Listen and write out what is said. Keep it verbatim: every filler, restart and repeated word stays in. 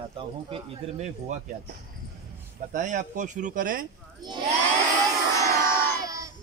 चाहता हूँ कि इधर में हुआ क्या था, बताएं आपको। शुरू करें। Yes.